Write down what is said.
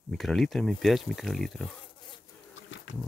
Микролитрами, 5 микролитров.